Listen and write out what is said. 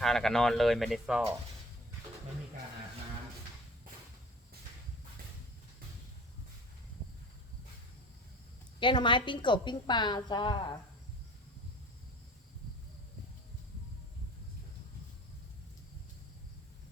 แล้วก็นอนเลยไม่ได้ฟอก ไม่มีการอาบน้ำ แกงหน่อไม้ปิ้งกบปิ้งปลาจ้า